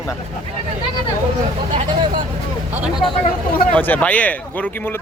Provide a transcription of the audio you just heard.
না। আচ্ছা ভাইয়ে, গরু কি মূলত?